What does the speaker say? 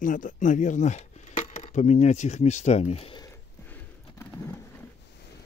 Надо, наверное, поменять их местами.